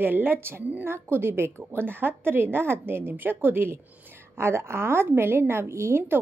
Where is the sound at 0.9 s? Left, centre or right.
Right.